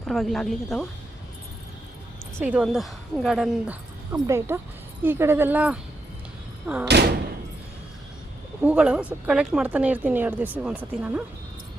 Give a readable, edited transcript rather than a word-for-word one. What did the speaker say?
ಪರವಾಗಿಲ್ಲ, ಆಗ್ಲಿಕ್ಕತ್ತಾವ. ಸೊ ಇದು ಒಂದು ಗಾರ್ಡನ್ ಅಪ್ಡೇಟು. ಈ ಕಡೆದೆಲ್ಲ ಹೂಗಳು ಕಲೆಕ್ಟ್ ಮಾಡ್ತಾನೆ ಇರ್ತೀನಿ 2 ದಿವ್ಸಕ್ಕೆ ಒಂದು ಸತಿ ನಾನು.